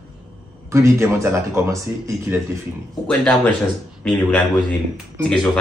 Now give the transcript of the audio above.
Premye Gè mondyal la te kòmanse e kilè l te fini? Ou kwè l ta pran chans Mimi pou l al poze m ti kesyon.